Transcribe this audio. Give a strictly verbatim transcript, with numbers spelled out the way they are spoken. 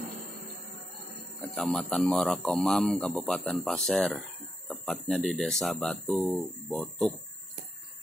Kecamatan Muara Komam, Kabupaten Paser, tepatnya di Desa Batu Botuk.